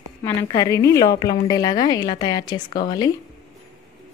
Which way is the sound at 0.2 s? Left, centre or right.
Centre.